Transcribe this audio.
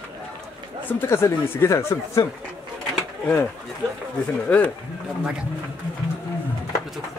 ስም ጥቀስልኝ እስኪ ጌታ፣ ስም ጌትነት።